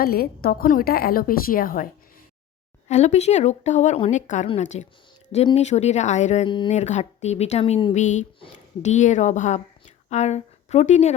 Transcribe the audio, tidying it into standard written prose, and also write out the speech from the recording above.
তখন ওইটা অ্যালোপেশিয়া হয়। অ্যালোপেশিয়া রোগটা হওয়ার অনেক কারণ আছে, যেমনি শরীরে আয়রনের ঘাটতি, vitamin B, D এর অভাব আর প্রোটিনের।